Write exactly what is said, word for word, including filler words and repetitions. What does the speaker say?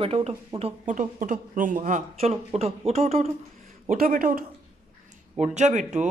बेटा उठो उठो उठो उठो रूम, हाँ चलो उठो उठो उठो उठो उठो बेटा उठो, उठ जा बेटू।